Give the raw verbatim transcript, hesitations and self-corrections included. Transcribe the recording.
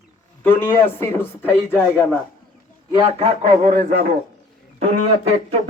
দুনিয়া চিরস্থায়ী জায়গা না, একা কবরে যাব। দুনিয়াতে একটু।